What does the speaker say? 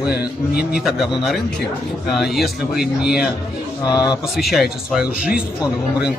Вы не так давно на рынке, если вы не посвящаете свою жизнь фондовому рынку,